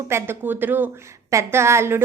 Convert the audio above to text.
పెద్ద కూతురు, పెద్ద అల్లుడు.